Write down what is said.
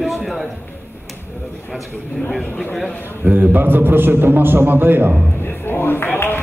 Bardzo proszę Tomasza Madeja.